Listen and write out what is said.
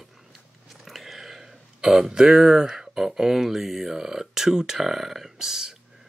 There are only two times.